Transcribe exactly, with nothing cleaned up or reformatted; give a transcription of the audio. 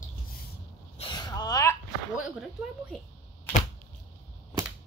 Ah, agora tu vai morrer.